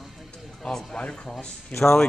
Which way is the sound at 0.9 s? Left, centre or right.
Left.